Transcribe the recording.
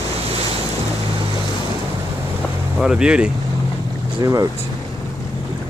What a beauty. Zoom out.